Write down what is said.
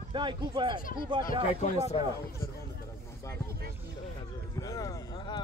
Daj Kubę, Kuba gra. Okej, koniec trwania.